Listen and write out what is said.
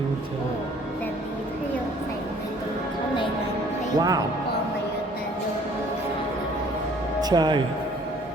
ใช่ แต่ดีถ้าโยนใส่มือตรงข้างในนั้นถ้าโยน ว้าว กองมาเยอะแต่โดนมือขาดเลย ใช่